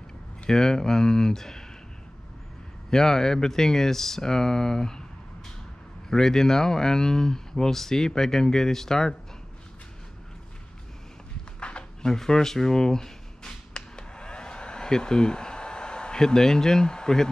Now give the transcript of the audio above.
Yeah, and yeah, everything is ready now, and we'll see if I can get it started. But first we will hit the engine, preheat.